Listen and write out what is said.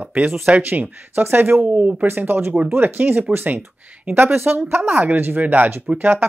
Peso certinho. Só que você vai ver o percentual de gordura, 15%. Então a pessoa não tá magra de verdade, porque ela tá